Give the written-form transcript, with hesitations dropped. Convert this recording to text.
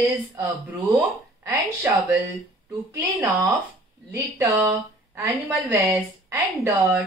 Is a broom and shovel to clean off litter, animal waste and dirt.